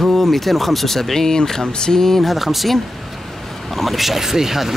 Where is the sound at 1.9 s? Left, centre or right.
Centre.